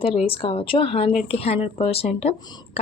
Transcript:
Race కావచ్చు. 100కి 100%.